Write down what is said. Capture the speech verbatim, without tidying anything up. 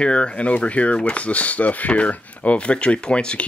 Here and over here, what's this stuff here? Oh, victory points you keep.